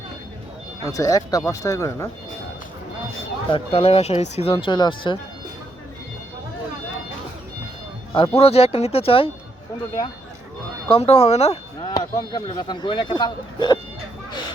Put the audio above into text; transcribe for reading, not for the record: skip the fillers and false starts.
আচ্ছা, একটা 5 টাকা করে না? তালের আসে এই সিজন চলে আসছে। আর পুরো যে একটা নিতে চাই 15 টাকা। কম টম হবে না? না, কম কেমনে বেতন কই না তাল।